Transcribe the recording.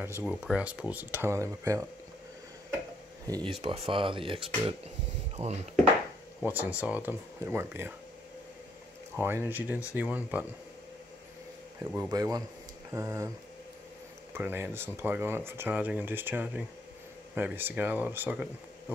As Will Prowse pulls a ton of them about. He is by far the expert on what's inside them. It won't be a high energy density one, but it will be one. Put an Anderson plug on it for charging and discharging. Maybe a cigar lighter socket.